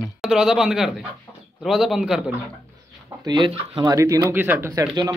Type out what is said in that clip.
दरवाज़ा बंद कर दे, दरवाज़ा बंद कर पहले। तो ये हमारी तीनों की सेट जो ना।